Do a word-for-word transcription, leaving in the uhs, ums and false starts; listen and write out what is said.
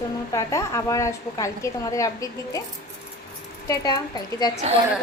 জন্য টাটা, আবার আসবো কালকে তোমাদের আপডেট দিতে। টাটা, কালকে যাচ্ছি।